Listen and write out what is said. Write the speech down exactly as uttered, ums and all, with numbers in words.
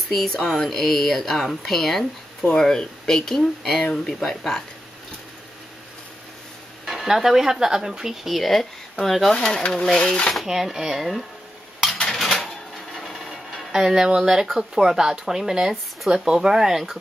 These on a um, pan for baking, and we'll be right back. Now that we have the oven preheated, I'm gonna go ahead and lay the pan in. And then we'll let it cook for about twenty minutes, flip over and cook.